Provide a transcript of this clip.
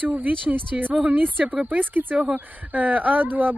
Всю вічність свого місця прописки цього аду.